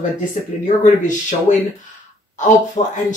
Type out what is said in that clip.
Of a discipline. You're going to be showing up and